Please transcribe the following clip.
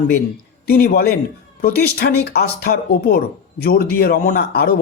আনবেন। তিনি বলেন, প্রতিষ্ঠানিক আস্থার ওপর জোর দিয়ে রমনা আরও।